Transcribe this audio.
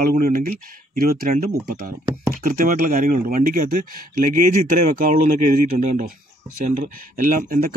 കൂടി ഉണ്ടെങ്കിൽ 22 36. കൃത്യമായിട്ടുള്ള കാര്യങ്ങളുണ്ട്. വണ്ടിക്കകത്ത് ലഗേജ് ഇത്രേ വെക്കാവുള്ളൂ എന്നൊക്കെ എഴുതിയിട്ടുണ്ട് കണ്ടോ. സെൻറ്റർ എല്ലാം എന്തൊക്കെ.